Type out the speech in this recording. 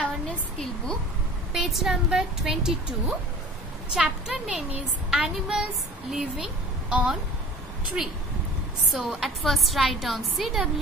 Awareness Skill Book, page number 22. Chapter name is Animals Living on Tree. So at first write down CW.